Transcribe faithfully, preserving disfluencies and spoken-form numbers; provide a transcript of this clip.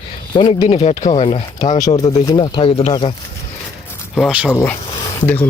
অনেক দিনই ফ্যাট খাওয়া হয় না, ঢাকা শহর তো দেখি না, থাকি তো ঢাকা। মাশাআল্লাহ দেখুন।